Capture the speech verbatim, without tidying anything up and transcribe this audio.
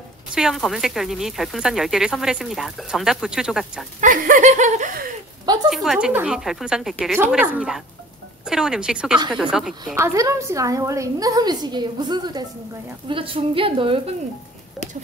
수영 검은색 별님이 별풍선 열 개를 선물했습니다. 정답 부추 조각전. 맞췄어. 친구 아찌님이 별풍선 백 개를 정답. 선물했습니다. 새로운 음식 소개시켜줘서 백 개. 아, 새로운 음식 아니에요. 원래 있는 음식이에요. 무슨 소리 하시는 거예요? 우리가 준비한 넓은